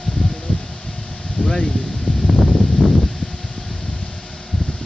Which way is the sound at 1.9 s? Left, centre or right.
Left.